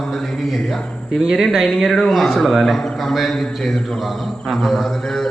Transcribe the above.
Living area. Living area dining ഏരിയയുടെ ഒന്നിച്ചുള്ളതല്ലേ? Combine ചെയ്തിട്ടുള്ളതാണ്. അതിൽ.